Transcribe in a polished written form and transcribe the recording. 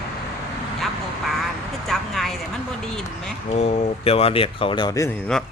จับบ่ปลามันคือจับง่ายแต่มันบ่ดิ้นแหม โอ้แปลว่าเรียกเขาแล้วเด้นี่เนาะ